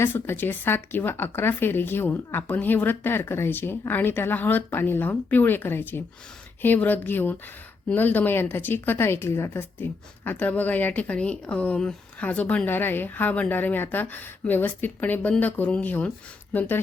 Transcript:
सुताचे 7 किंवा 11 फेरे घेऊन आपण हे व्रत तयार करायचे आणि त्याला हळद पाणी लावून पिवळे करायचे. हे व्रत घेऊन नलदमयंताची कथा ऐकली जात असते. आता बघा, या ठिकाणी हा जो भंडारा आहे, हा भंडारा मी आता व्यवस्थितपणे बंद करून घेऊन नंतर.